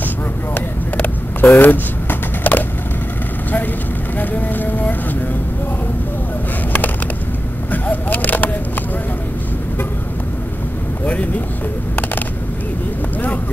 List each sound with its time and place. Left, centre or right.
0.6 s vehicle: left
1.4 s a sound: left
4.2 s vehicle: left
7.7 s vehicle: left
11.1 s vehicle: left